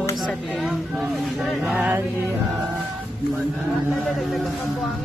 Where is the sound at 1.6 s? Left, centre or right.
Centre.